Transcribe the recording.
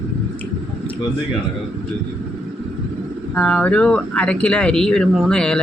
ഒരു 1/2 കിലോ അരി, ഒരു 3.